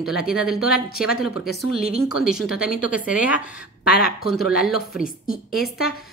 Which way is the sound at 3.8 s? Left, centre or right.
Left.